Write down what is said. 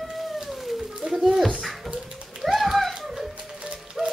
Look at this.